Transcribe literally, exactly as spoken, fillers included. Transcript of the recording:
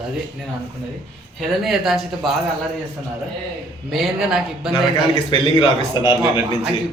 అది నేను అనుకున్నది. హెలెన్ యథాంశితో బాగా అల్లరి చేస్తున్నారు. మెయిన్గా నాకు ఇబ్బంది నరకానికి స్పెల్లింగ్ రాపిస్తున్నారు నిన్నటి నుంచి.